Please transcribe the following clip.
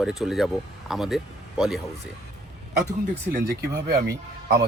পরে চলে যাব আমাদের পলি হাউসে। এতক্ষণ দেখছিলেন যে কিভাবে আমি আমার